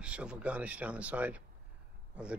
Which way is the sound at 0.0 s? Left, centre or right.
Centre.